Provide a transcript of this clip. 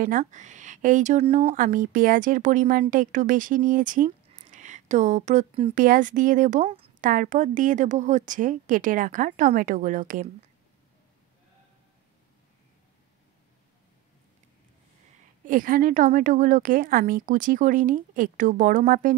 না, এই জন্য আমি পেঁয়াজের পরিমাণটা একটু বেশি নিয়েছি। তো পেঁয়াজ দিয়ে দেব, তারপর দিয়ে দেব হচ্ছে কেটে রাখা টমেটোগুলোকে। এখানে টমেটোগুলোকে আমি কুচি করিনি, একটু বড় মাপের।